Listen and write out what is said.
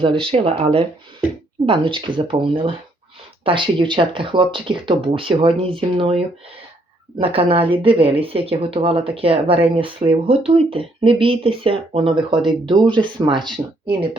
Залишила, але баночки заповнила. Так що, дівчатка, хлопчики, хто був сьогодні зі мною на каналі, дивилися, як я готувала таке варення слив. Готуйте, не бійтеся, воно виходить дуже смачно і не